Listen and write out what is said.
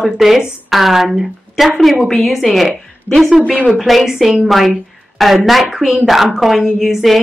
With this, and definitely will be using it. This will be replacing my night cream that I'm currently using.